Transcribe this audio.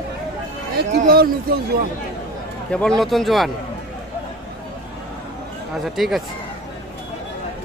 কেবল নতুন জোয়ান। কেবল নতুন জোয়ান। আচ্ছা ঠিক আছে।